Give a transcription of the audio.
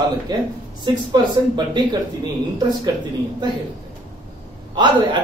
ಸಾಲಕ್ಕೆ 6% ಬಡ್ಡಿ ಕಟ್ತೀನಿ, ಇಂಟ್ರೆಸ್ಟ್ ಕಟ್ತೀನಿ ಅಂತ ಹೇಳುತ್ತೆ. ಆದ್ರೆ.